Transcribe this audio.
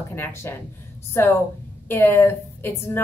Connection. So if it's not